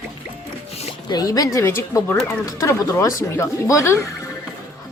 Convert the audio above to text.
네, 이벤트 매직 버블을 한번 터뜨려 보도록 하겠습니다. 이번에는.